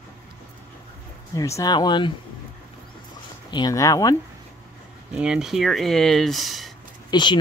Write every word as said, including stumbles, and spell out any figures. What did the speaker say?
There's that one. And that one. And here is issue